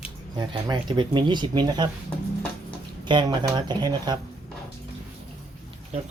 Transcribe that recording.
เนี่ยแถมให้11 มิล20 มิลนะครับ แกล้งมาทางร้านจัดให้นะครับ